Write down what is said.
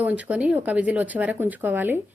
ఉంచుకొని ఒక విజిల్ వచ్చే వరకు ఉంచుకోవాలి.